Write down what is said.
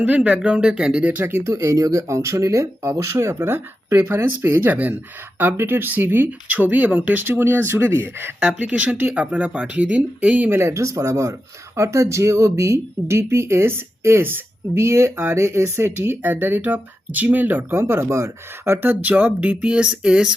Convent ব্যাকগ্রাউন্ডের ক্যান্ডিডেটরা কিন্তু এই নিয়োগে অংশ নিলে অবশ্যই আপনারা প্রেফারেন্স পেয়ে যাবেন। আপডেটেড সিভি, ছবি এবং টেস্টিমোনিয়াল জুড়ে দিয়ে অ্যাপ্লিকেশনটি আপনারা পাঠিয়ে দিন এই ইমেল অ্যাড্রেস বরাবর, অর্থাৎ jobdpssbarasat@gmail.com বরাবর, অর্থাৎ jobdpss।